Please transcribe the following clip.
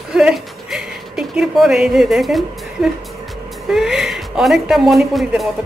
টিক্কির পরে এই যে দেখেন অনেকটা মণিপুরীদের মতো।